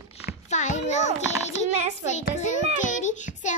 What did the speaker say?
Five little kitty, mess, but doesn't six little matter. kitty, seven.